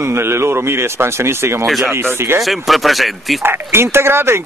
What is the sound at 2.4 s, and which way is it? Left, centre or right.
Speech, centre.